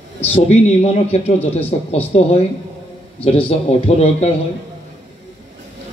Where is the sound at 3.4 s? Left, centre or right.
Left.